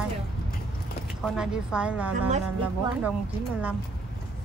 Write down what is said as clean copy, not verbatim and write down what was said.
495 là 4 đồng 95.